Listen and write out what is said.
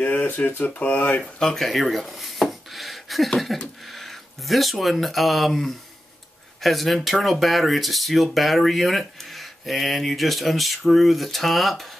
Yes, it's a pipe. Okay, here we go. This one has an internal battery. It's a sealed battery unit, and you just unscrew the top.